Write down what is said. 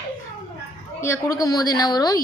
இதை கொடுக்கும்போது என்ன வரும்?